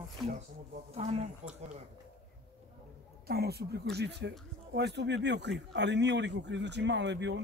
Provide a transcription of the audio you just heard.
Tamo su preko žice. Ovaj stub je bio kriv, ali nije ovoliko kriv, znači malo je bio.